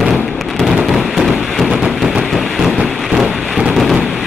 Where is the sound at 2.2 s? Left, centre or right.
Centre.